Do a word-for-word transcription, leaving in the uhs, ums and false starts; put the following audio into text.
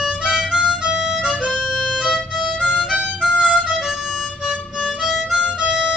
(no speech)